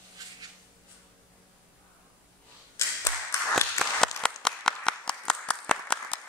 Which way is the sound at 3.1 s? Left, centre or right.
Left.